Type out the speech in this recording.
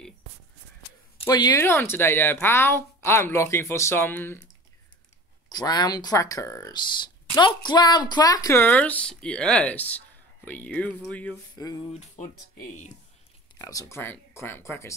What are you doing today there, pal? I'm looking for some graham crackers. Not graham crackers! Yes. For you, for your food, for tea. Have some graham crackers.